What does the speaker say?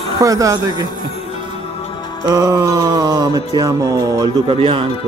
Guardate che... Oh, mettiamo il Duca Bianco.